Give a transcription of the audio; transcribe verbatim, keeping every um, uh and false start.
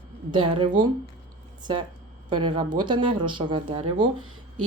Дерево. Це переработане грошове дерево.